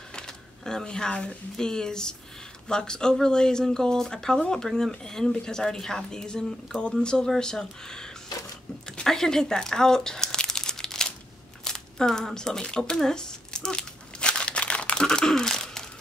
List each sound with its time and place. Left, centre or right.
0.7 s speech: centre
9.0 s crumpling: centre
11.6 s speech: centre
12.9 s crumpling: centre; by 15.0 s left
15.0 s a sound: centre